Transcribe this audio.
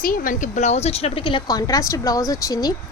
మనకి బ్లౌజ్ వచ్చినప్పటికి ఇలా కాంట్రాస్ట్ బ్లౌజ్ వచ్చింది.